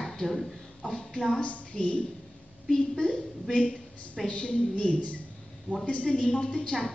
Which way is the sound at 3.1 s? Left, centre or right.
Left.